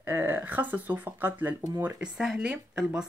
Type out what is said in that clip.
خصصوا فقط للأمور السهلة البسيطة.